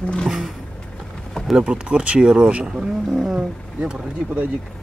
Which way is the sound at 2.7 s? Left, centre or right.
Centre.